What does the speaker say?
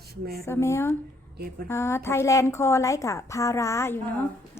Smell. Smell. Yeah, but Thailand call like a para.